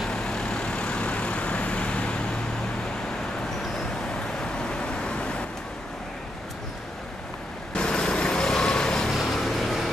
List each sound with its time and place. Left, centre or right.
0.1 s vehicle: centre
4.4 s vehicle: centre
7.7 s vehicle: centre